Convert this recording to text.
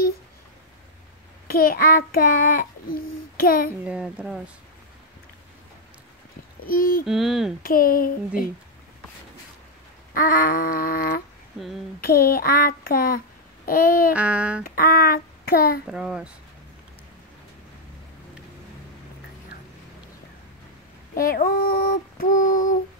G A G I G. Ya, terus. I G. D. A G A G E A A G. Terus. B U B.